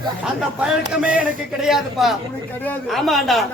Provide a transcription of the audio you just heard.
அந்த பழக்கமே எனக்கு கிடையாதுப்பா. உனக்கு கிடையாது. ஆமாண்டா.